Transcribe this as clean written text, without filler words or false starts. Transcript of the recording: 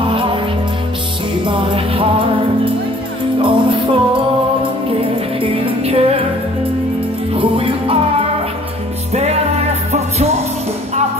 Save my heart, don't forget, he don't care who you are. It's better if I talk.